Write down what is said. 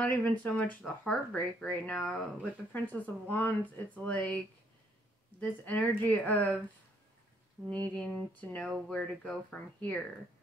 Not even so much the heartbreak right now. With the Princess of Wands, it's like this energy of needing to know where to go from here.